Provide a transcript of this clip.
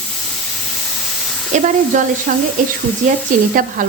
এবারে জলের সঙ্গে এই সুজি আর চিনিটা ভালো।